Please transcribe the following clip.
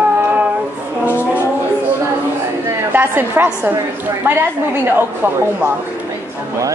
That's impressive. My dad's moving to Oklahoma.